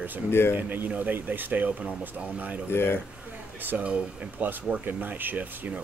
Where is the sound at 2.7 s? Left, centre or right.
Left.